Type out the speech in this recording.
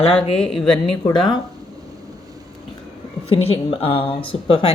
అలాగే ఇవన్నీ కూడా finishing super fine.